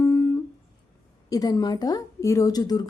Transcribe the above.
ఇదన్నమాట ఈరోజు దుర్గా.